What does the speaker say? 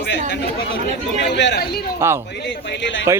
त्यांना उभं करू. तुम्ही उभ्या राहा. हा. पहिली लाईन.